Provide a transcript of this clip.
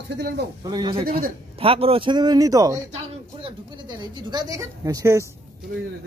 থাক রো, ছেদে নি তো। শেষ।